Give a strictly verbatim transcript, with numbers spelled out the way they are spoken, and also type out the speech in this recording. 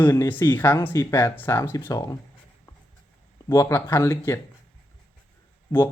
มื่นนี่สี่ครั้งสี่แปดสามสิบสอง บวกหลักพันเลขเจ็ด บวก